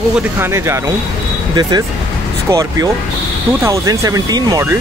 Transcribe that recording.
लोगों को दिखाने जा रहा हूँ। This is Scorpio 2017 model.